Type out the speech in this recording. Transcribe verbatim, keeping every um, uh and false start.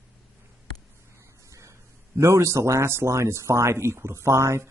Notice the last line is five equal to five.